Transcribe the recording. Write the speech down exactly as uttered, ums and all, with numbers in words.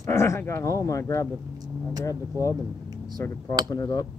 I got home, I grabbed the, I grabbed the club and started propping it up.